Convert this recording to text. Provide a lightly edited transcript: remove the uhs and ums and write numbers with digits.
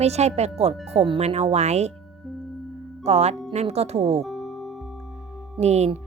ไม่ใช่ไปกดข่มมันเอาไว้ ก๊อดนั่นก็ถูก นีน